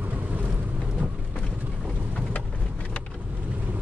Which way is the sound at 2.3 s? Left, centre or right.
Left.